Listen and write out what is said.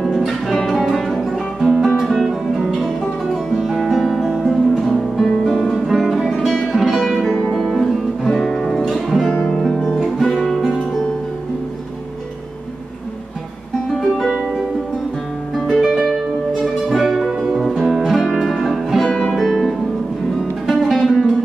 (no speech)